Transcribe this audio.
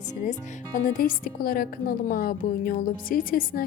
Bana destek olarak kanalıma abone olup zil sesini.